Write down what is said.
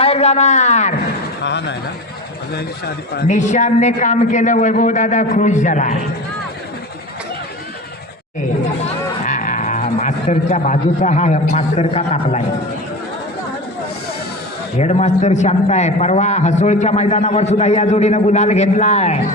बाहेर जाणार. हा नाही ना, अजून आधी पळाली. निशानने काम केलं, वैभव दादा खुश झाला. मास्तरच्या बाजूचा हा मास्तर का कापलाय? हेडमास्तर शांत आहे. परवा हसोळच्या मैदानावर सुद्धा या जोडीनं गुलाल घेतलाय.